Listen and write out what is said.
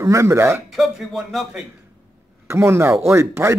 Remember that. Comfy 1-0. Come on now. Oi, pay.